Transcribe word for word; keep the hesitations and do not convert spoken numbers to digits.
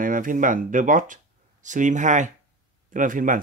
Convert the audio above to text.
Này là phiên bản The Bot Slim hai, tức là phiên bản.